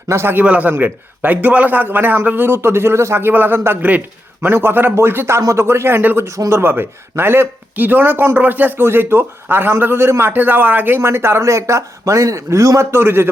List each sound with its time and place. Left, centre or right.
0.1 s speech: right
0.3 s a man's voice: right
6.2 s speech: right
6.6 s speech: right